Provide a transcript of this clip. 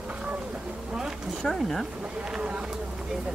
Schön, ne?